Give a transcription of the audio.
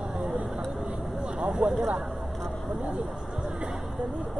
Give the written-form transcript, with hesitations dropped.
อ๋อควรใช่ป่ะ คนนี้ดิ เจอรี่.